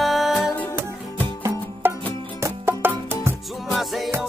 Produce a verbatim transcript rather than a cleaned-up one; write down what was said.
Sumasayaw.